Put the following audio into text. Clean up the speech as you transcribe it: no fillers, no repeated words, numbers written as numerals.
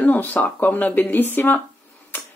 Un sacco, ha una bellissima.